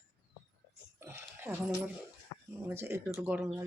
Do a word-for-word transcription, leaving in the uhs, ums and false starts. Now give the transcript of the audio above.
এখন আবার একটু একটু গরম লাগে।